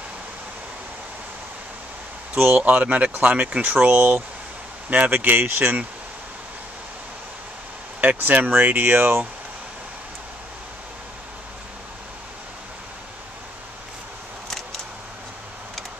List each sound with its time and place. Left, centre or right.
2.3 s speech: right
2.6 s speech: right
3.7 s speech: right
4.8 s speech: right
8.0 s speech: right